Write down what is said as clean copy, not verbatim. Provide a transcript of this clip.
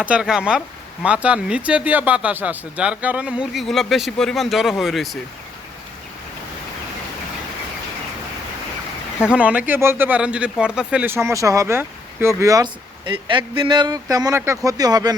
মাচার খামার, মাচার নিচে দিয়ে বাতাস আসে, যার কারণে মুরগিগুলো বেশি পরিমাণ জড়ো হয়ে রয়েছে। এখন অনেকে বলতে পারেন যদি পর্দা ফেলে সমস্যা হবে। প্রিয় ভিউয়ার্স, এই একদিনের তেমন একটা ক্ষতি হবে।